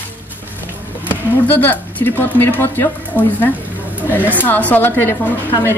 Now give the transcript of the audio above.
Burada da tripod miripod yok. O yüzden öyle sağa sola telefonu, kamera.